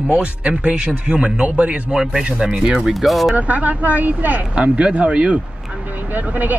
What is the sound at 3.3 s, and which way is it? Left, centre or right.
Speech, right.